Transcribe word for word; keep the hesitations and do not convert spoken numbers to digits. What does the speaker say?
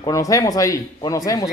Conocemos ahí, conocemos.